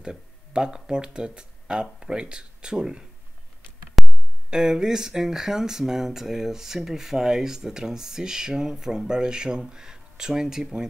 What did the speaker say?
The backported upgrade tool. This enhancement simplifies the transition from version 20.8.